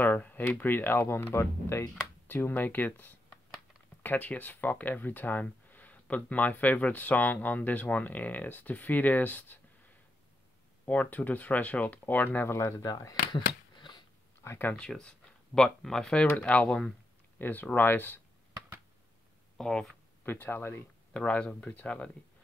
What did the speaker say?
Hatebreed album, but they do make it catchy as fuck every time. But my favorite song on this one is Defeatist, or To the Threshold, or Never Let It Die. I can't choose. But my favorite album is Rise of Brutality. The Rise of Brutality.